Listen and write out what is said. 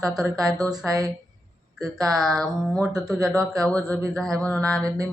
तरी काय दोष आहे का मोठं तुझ्या डोक्यावर वजं बीज आहे म्हणून आम्ही.